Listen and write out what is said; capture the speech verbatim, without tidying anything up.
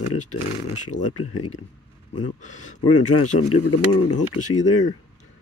Let us down. I should have left it hanging. Well, we're gonna try something different tomorrow, and I hope to see you there.